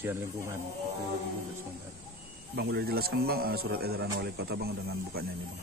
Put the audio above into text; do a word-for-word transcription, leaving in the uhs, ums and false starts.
Lingkungan itu untuk sementara. Bang, boleh dijelaskan Bang surat edaran wali kota Bang dengan bukanya ini Bang?